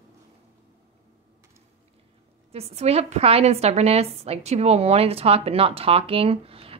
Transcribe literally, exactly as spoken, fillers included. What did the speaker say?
So we have pride and stubbornness, like two people wanting to talk but not talking.